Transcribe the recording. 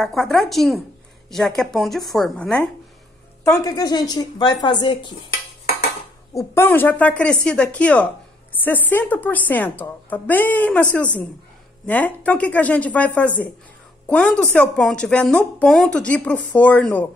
Quadradinho, já que é pão de forma, né? Então, o que que a gente vai fazer aqui? O pão já tá crescido aqui, ó, 60%, ó, tá bem maciozinho, né? Então, o que que a gente vai fazer? Quando o seu pão estiver no ponto de ir pro forno,